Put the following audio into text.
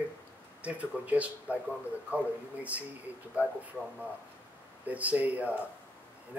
Difficult just by going with the color. You may see a tobacco from, let's say, in